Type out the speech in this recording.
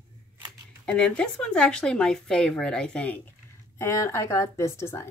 And then this one's actually my favorite, I think. And I got this design.